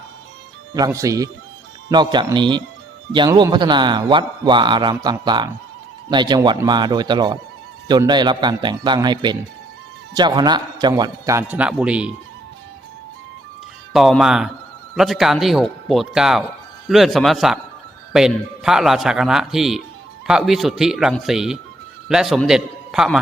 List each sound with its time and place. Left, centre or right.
0.7 s a man's voice: centre
13.9 s speech: centre